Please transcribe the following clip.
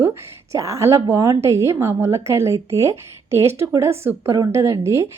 చాలా బాగుంటాయి మా ములక్కాయలు అయితే, టేస్ట్ కూడా సూపర్ ఉంటుందండి.